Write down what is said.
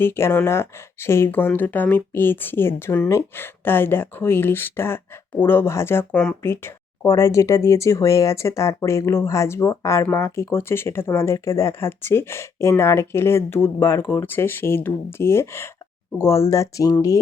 কেননা সেই গন্ধটা আমি পেয়েছি এর জন্যই। তাই দেখো ইলিশটা পুরো ভাজা কমপ্লিট। কড়াই যেটা দিয়েছি হয়ে গেছে, তারপরে এগুলো ভাজবো। আর মা কী করছে সেটা তোমাদেরকে দেখাচ্ছি। এ নারকেলের দুধ বার করছে, সেই দুধ দিয়ে গলদা চিংড়ি।